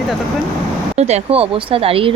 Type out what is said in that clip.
ততক্ষণ। তো দেখো অবস্থা দাঁড়িয়ে।